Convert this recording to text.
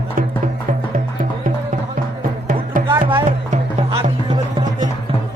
उठून काढ बाहेर. हात.